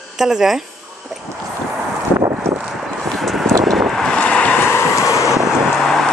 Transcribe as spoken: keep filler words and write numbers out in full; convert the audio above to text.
Te las veo, ¿eh? Bye.